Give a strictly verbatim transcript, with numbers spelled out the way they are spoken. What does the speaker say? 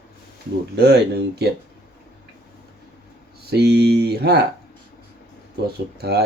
หลุดเลยหนึ่งเจ็ด สี่ห้า ตัวสุดท้าย